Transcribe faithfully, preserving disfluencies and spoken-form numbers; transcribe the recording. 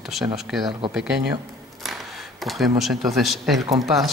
Esto se nos queda algo pequeño. Cogemos entonces el compás.